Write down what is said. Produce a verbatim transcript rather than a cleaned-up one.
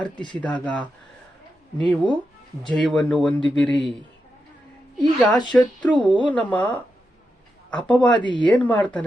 ಪ್ರಾರ್ಥಿಸಿದಾಗ ನೀವು ಜಯವನ್ನು ಹೊಂದುವಿರಿ. ಈಗ ಶತ್ರುವು, ನಮ್ಮ ಅಪವಾದಿ ಏನು ಮಾಡ್ತಾನೆ?